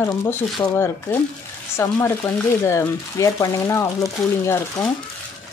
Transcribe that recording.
ரொம்ப சூப்பராக இருக்குது. சம்மருக்கு வந்து இதை வியர் பண்ணிங்கன்னா அவ்வளோ கூலிங்காக இருக்கும்.